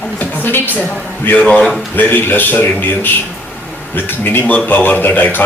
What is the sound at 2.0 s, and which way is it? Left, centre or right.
A man's voice, left.